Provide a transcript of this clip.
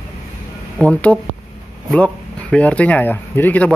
Untuk blok BRT-nya ya. Jadi kita buat.